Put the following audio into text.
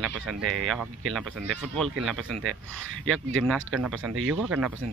पसंद है, या हॉकी खेलना पसंद है, फुटबॉल खेलना पसंद है, या जिमनास्ट करना पसंद है, योगा करना पसंद।